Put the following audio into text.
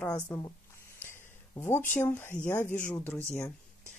По-разному. В общем, я вяжу, друзья.